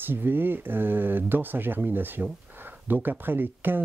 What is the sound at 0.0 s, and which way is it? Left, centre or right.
Speech, right.